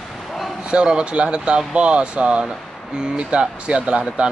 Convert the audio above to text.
Seuraavaksi lähdetään Vaasaan. Mitä sieltä lähdetään?